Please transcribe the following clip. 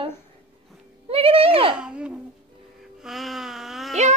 Look at that. You're